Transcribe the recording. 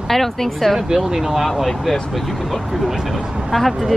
I don't think so. It was in a building a lot like this, but you can look through the windows. I'll have to do